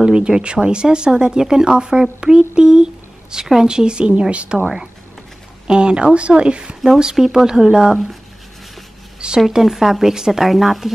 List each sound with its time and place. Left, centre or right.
0.0 s speech: centre
5.7 s speech: centre
9.5 s speech: centre